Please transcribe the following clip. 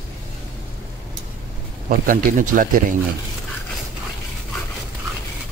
और कंटिन्यू चलाते रहेंगे।